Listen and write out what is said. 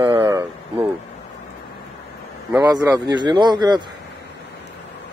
Ну, на возврат в Нижний Новгород.